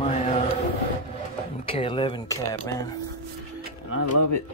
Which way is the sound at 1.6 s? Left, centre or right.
Left.